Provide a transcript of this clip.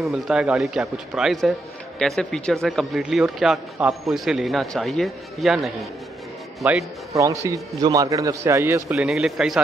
को मिलता है, गाड़ी क्या कुछ प्राइस है, कैसे फीचर्स है कम्प्लीटली, और क्या आपको इसे लेना चाहिए या नहीं। भाई फ्रॉन्क्स जो मार्केट में जब से आई है उसको लेने के लिए कई सारे।